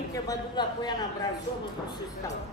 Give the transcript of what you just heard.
Că mă duc la Poiana Brașov, mă duc și stau.